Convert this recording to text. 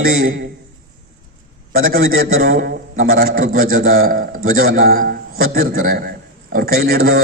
ಅಲ್ಲಿ ಪದಕ ವಿಜೇತರು ನಮ್ಮ ರಾಷ್ಟ್ರಧ್ವಜವನ್ನ ಹೊತ್ತಿರ್ತಾರೆ. ಅವ್ರ ಕೈಲಿ ಹಿಡಿದು.